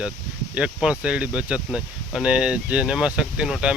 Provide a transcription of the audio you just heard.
એક પણ શેરડી બચત નહીં. અને જે નેમા શક્તિનો ટાઈમ.